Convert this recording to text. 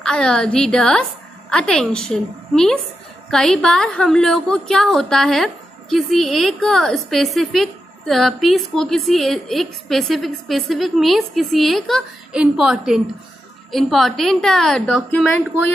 readers' attention. Means कई बार हम लोगों को क्या होता है, किसी एक स्पेसिफिक पीस को, किसी एक स्पेसिफिक मीन्स किसी एक इम्पॉर्टेंट डॉक्यूमेंट को।